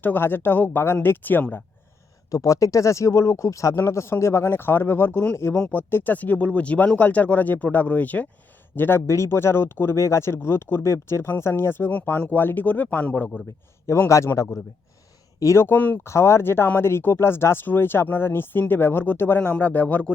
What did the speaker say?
হোক, হাজারটা হোক, বাগান দেখছি আমরা। তো প্রত্যেকটা চাষিকে বলবো খুব সাবধানতার সঙ্গে বাগানে খাবার ব্যবহার করুন এবং প্রত্যেক চাষিকে বলবো জীবাণু কালচার করা যে প্রোডাক্ট রয়েছে, যেটা বেড়ি পচা রোধ করবে, গাছের গ্রোথ করবে, চের ফাংশান নিয়ে আসবে এবং পান কোয়ালিটি করবে, পান বড় করবে এবং গাছ মোটা করবে। এইরকম খাবার যেটা আমাদের ইকোপ্লাস ডাস্ট রয়েছে, আপনারা নিশ্চিন্তে ব্যবহার করতে পারেন। আমরা ব্যবহার করি।